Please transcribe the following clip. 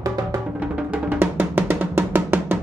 (no speech)